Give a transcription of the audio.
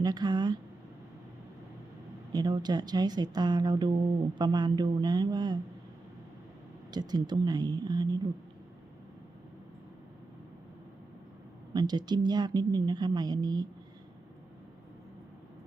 นะคะ เดี๋ยวเราจะใช้สายตาเราดูประมาณดูนะว่า จะถึงตรงไหนนี่หลุด มันจะจิ้มยากนิดนึงนะคะไหมอันนี้